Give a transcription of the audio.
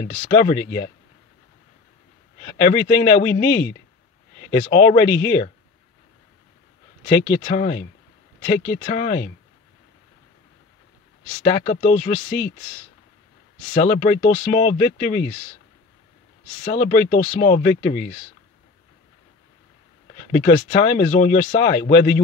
Discovered it yet. Everything that we need is already here. Take your time. Take your time. Stack up those receipts. Celebrate those small victories. Celebrate those small victories. Because time is on your side, whether you